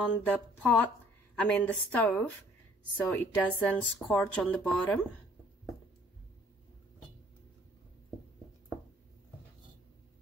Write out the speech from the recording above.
On the pot, I mean the stove, so it doesn't scorch on the bottom.